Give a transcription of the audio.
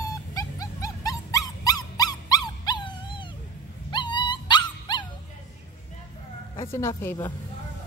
That's enough, Ava.